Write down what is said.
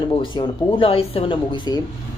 ಅನುಭವಿಸಿ ಅವನ ಪೂರ್ಣ ಆಯುಷ್ಯವನ್ನು ಮುಗಿಸಿ.